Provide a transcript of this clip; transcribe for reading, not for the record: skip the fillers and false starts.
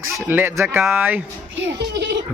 Letjakai.